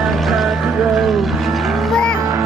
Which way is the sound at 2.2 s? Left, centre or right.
Right.